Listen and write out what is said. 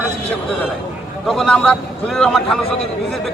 চিকিৎসা করতে যায়। তখন আমরা খলিলুর রহমান খান নিজের।